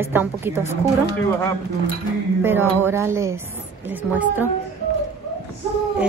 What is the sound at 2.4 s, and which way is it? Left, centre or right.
Speech, centre.